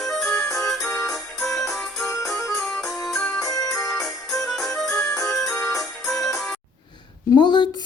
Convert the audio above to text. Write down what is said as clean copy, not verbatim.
Молодці!